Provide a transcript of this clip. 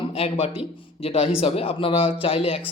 এক বাটি যেটা হিসাবে আপনারা চাইলে এক।